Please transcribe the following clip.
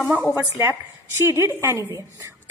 Mama overslept, she did anyway.